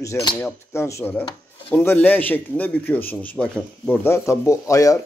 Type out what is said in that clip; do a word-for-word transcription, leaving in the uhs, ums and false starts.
Üzerine yaptıktan sonra bunu da L şeklinde büküyorsunuz. Bakın burada tabi bu ayar.